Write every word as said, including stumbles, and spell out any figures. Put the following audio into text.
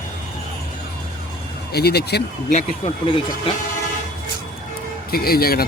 এই যে দেখছেন ব্ল্যাক স্পট পড়ে গেছে একটা, ঠিক এই জায়গাটা।